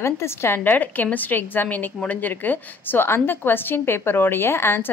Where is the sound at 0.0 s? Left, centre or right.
Left.